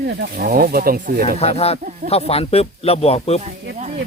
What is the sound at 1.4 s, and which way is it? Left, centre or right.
Speech, left.